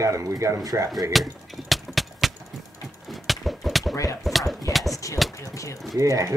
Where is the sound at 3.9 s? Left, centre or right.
Left.